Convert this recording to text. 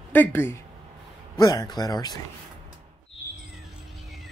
Big B with Ironclad RC.